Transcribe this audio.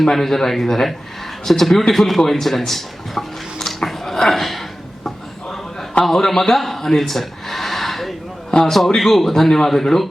Manager ಆಗಿದ್ದಾರೆ. So it's beautiful coincidence. ಅವರ ಮಗ ಅನಿಲ್ ಸರ್. ಸೊ ಅವರಿಗೂ ಧನ್ಯವಾದಗಳು.